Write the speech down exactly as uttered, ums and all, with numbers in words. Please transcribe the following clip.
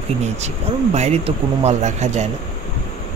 নিয়েছি, কারণ বাইরে তো কোনো মাল রাখা যায় না।